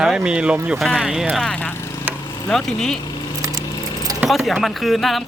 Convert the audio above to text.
ไม่มีลมอยู่ข้างในอ่ะ ใช่ฮะ แล้วทีนี้ ข้อเสียของมันคือหน้าน้ำ